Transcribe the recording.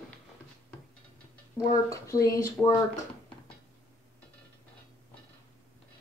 Work, please, work.